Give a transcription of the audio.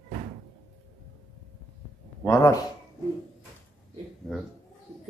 Waras. Ya.